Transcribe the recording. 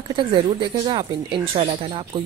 आखिर तक ज़रूर देखेगा आप, इंशाअल्लाह ताला आपको।